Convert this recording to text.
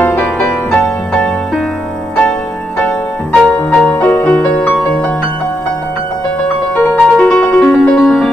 (no speech)